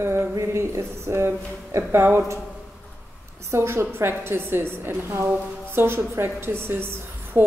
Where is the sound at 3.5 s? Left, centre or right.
Right.